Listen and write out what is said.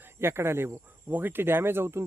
ఎక్కడా లేవు. ఒకటి డ్యామేజ్ అవుతుంది.